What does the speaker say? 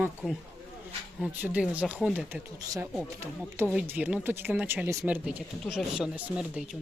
От сюди ви заходите, тут все оптом, оптовий двір. Ну, тут тільки вначалі смердить, а тут уже все не смердить.